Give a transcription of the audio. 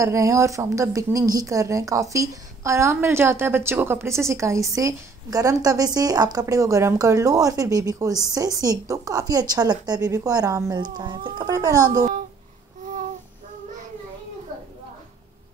कर रहे हैं और from the beginning ही कर रहे हैं। काफ़ी आराम मिल जाता है बच्चे को कपड़े से सिकाई से। गरम तवे से आप कपड़े को गर्म कर लो और फिर बेबी को उससे सेक दो, काफ़ी अच्छा लगता है, बेबी को आराम मिलता है। फिर कपड़े पहना दो।